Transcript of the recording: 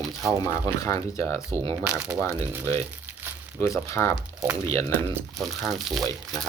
ผมเช่ามาค่อนข้างที่จะสูงมากๆ เพราะว่าหนึ่งเลย ด้วยสภาพของเหรียญนั้นค่อนข้างสวยนะครับ